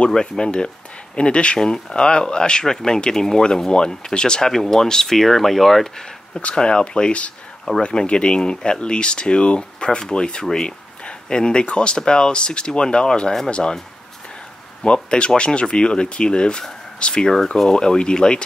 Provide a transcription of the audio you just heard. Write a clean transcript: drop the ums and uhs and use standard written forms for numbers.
Would recommend it. In addition, I should recommend getting more than one, because just having one sphere in my yard looks kind of out of place. I recommend getting at least two, preferably three. And they cost about $61 on Amazon. Well, thanks for watching this review of the Qilive spherical LED light.